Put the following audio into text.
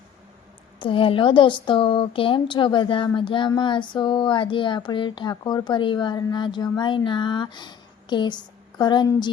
તો હેલો દોસ્તો, કેમ છો બધા? મજામાં હશો? આજે આપણે ઠાકોર પરિવારના જમાઈના કેસ કરંજી.